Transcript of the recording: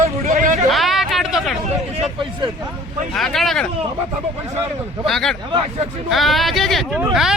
हा, काढतो काढतो. पैसे. हा, काढा काढा. हा, काढ. हा, घे घे. हा.